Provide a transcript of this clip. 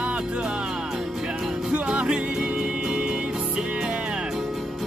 Который всех.